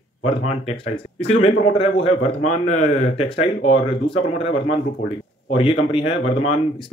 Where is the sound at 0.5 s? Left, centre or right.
Left.